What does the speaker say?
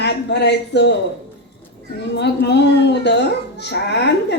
आत भरायचं आणि मग मोद शांत.